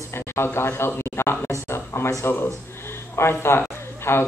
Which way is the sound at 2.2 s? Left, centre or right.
Left.